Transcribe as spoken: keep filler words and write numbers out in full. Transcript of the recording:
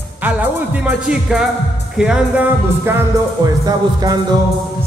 A la última chica que anda buscando o está buscando.